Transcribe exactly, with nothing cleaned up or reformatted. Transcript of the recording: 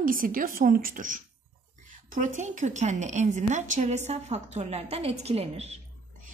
Hangisi diyor sonuçtur? Protein kökenli enzimler çevresel faktörlerden etkilenir.